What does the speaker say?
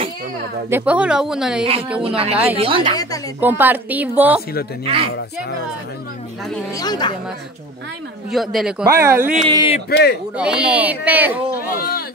Después solo a uno le dice que uno anda ahí. Compartí vos. Sí lo tenía abrazado. Yo dele ¡Vaya, Lipe! Lipe.